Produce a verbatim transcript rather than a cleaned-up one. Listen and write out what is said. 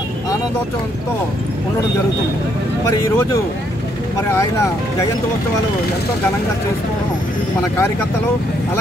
ఆనందోత్సవంతో ఉండడం జరుగుతుంది. మరి ఈరోజు మరి ఆయన జయంతి ఉత్సవాలు ఎంతో ఘనంగా చేసుకోవడం మన కార్యకర్తలు.